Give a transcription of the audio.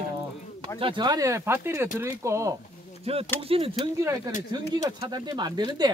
자, 저 안에 배터리가 들어있고, 저 통신은 전기라니까 전기가 차단되면 안 되는데.